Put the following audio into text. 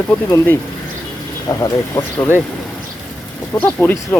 প্রতিবন্ধী, আহারে কষ্ট রে, কতটা পরিশ্রম।